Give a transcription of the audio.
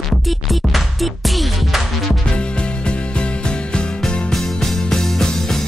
D D D T.